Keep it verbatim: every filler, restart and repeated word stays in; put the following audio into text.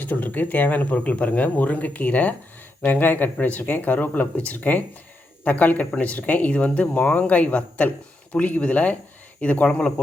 தூள் இருக்குது. தேவையான பொருட்கள் பாருங்கள். முருங்கைக்கீரை, வெங்காயம் கட் பண்ணி வச்சுருக்கேன், கருவேப்பிலை வச்சுருக்கேன், தக்காளி கட் பண்ணி வச்சுருக்கேன். இது வந்து மாங்காய் வத்தல், புளிக்கு பதிலாக இது குழம்புல.